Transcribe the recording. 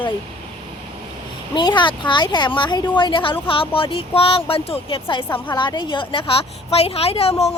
ย มีถาดท้ายแถมมาให้ด้วยนะคะ ลูกค้าบอดี้กว้างบรรจุเก็บใส่สัมภาระได้เยอะนะคะ ไฟท้ายเดิมโรง